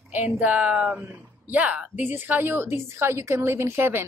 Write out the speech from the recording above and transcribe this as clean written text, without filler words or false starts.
And yeah, this is how you can live in heaven.